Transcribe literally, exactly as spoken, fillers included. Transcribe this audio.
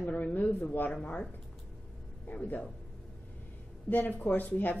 I'm gonna remove the watermark. There we go. Then, of course, we have